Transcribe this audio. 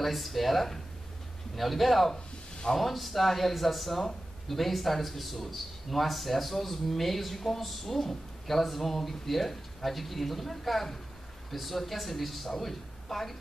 Esfera neoliberal. Aonde está a realização do bem-estar das pessoas? No acesso aos meios de consumo que elas vão obter adquirindo no mercado. A pessoa quer serviço de saúde? Pague.